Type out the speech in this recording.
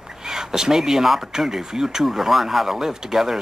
This may be an opportunity for you two to learn how to live together.